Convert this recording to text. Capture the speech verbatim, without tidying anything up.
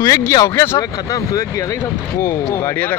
एक गया हो क्या सब? खत्म, सुबह गया सब। वो गाड़ियाँ।